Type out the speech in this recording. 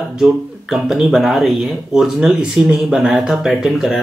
जो कंपनी बना रही है, ओरिजिनल इसी ने ही बनाया था, पेटेंट कराया।